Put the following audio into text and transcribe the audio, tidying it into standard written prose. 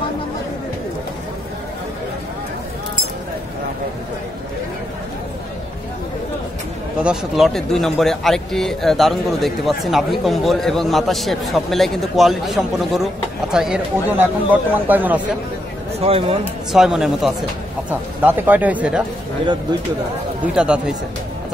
তো দর্শক, লটের 2 নম্বরে আরেকটি দারুণ গরু দেখতে পাচ্ছেন, নাভি কম্বল এবং মাথার শেপ সব মিলাই কিন্তু কোয়ালিটি সম্পন্ন গরু। আচ্ছা, এর ওজন এখন বর্তমান কয় মণ আছে? 6 মণ। 6 মণের মতো আছে। আচ্ছা, দাঁতে কয়টা হয়েছে এটা? এটা দুইটা দাঁত। দুইটা দাঁত হয়েছে। আচ্ছা।